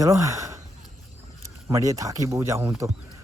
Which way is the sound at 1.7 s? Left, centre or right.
Centre.